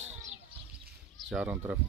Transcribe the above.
चारों तरफ।